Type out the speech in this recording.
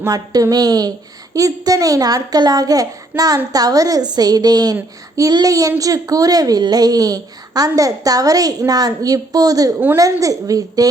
மட்டுமே. இத்தனை நாட்களாக நான் தவறு செய்தேன், இல்லை என்று கூறவில்லை. அந்த தவறை நான் இப்போது உணர்ந்து விட்டேன்.